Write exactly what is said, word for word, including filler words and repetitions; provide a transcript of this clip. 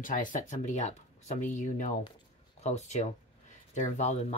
Try to set somebody up, somebody you know close to. They're involved in